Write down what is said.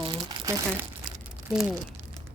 นะคะ นี่